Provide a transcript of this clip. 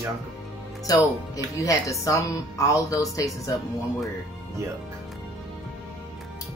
Bianca. So, if you had to sum all of those tastes up in one word. Yuck.